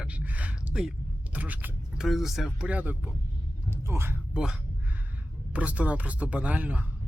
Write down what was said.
Ну і трошки приведу себе в порядок, бо просто-напросто банально.